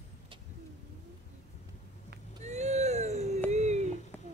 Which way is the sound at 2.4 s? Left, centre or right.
Right.